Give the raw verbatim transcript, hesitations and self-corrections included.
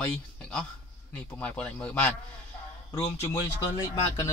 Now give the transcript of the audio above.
ទាំងអស់នេះពុកម៉ែបងប្អូនអាចមើលបានរួមជាមួយនឹងឆ្កឹះលេខបាទក៏នៅ។